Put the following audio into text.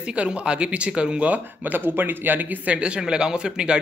करूँगा, आगे पीछे करूँगा, मतलब ऊपर नीचे, यानी कि सेंटर स्टैंड में लगाऊंगा, फिर अपनी गाड़ी।